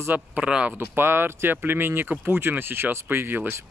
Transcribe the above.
За правду. Партия племенника Путина сейчас появилась.